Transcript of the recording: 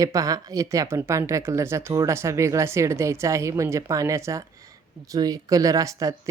हे पहा, येथे आपण पांढऱ्या कलरचा थोडासा वेगळा शेड द्यायचा आहे, म्हणजे पाण्याचा जो कलर असतात.